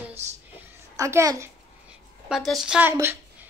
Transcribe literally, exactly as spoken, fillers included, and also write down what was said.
Again, but this time.